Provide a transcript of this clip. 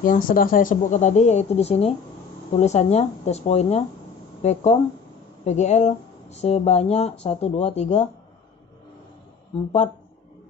Yang sudah saya sebutkan tadi, yaitu di sini tulisannya, test pointnya, PCOM, PGL sebanyak 1, 2, 3, 4.